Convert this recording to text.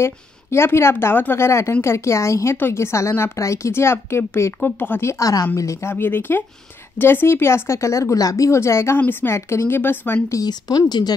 या फिर आप दावत वगैरह अटेंड करके आए हैं तो ये सालन आप ट्राई कीजिए, आपके पेट को बहुत ही आराम मिलेगा। अब ये देखिए, जैसे ही प्याज का कलर गुलाबी हो जाएगा हम इसमें ऐड करेंगे बस 1 टीस्पून जिंजर।